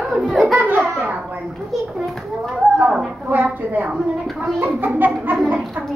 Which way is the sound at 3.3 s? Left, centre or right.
Right.